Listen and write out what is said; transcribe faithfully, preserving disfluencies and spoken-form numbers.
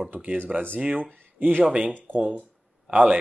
Português Brasil e já vem com a Alexa.